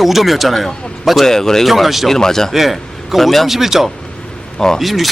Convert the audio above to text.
5점이었잖아요. 맞죠? 그래, 이거 기억나시죠? 이거 맞아. 예. 그럼 그러면? 31점. 26.